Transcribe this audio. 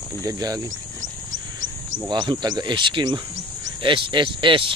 Pagja-jogging. Mukha kang taga-Eskimo. SSS.